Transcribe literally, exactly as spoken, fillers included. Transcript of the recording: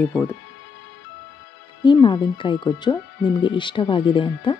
ಈ ಮಾವಿನಕಾಯಿ ಗೊಜ್ಜು ನಿಮಗೆ ಇಷ್ಟವಾಗಿದೆ ಅಂತ.